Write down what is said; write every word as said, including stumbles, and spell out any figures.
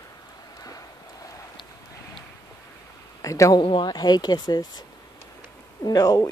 I don't want hay kisses. No.